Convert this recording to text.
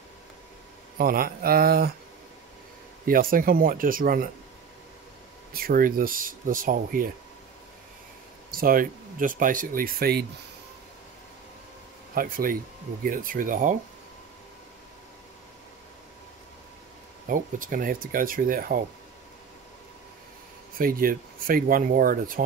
Oh no, yeah, I think I might just run it through this hole here. So just basically feed, hopefully we'll get it through the hole. Oh, it's going to have to go through that hole. Feed one wire at a time.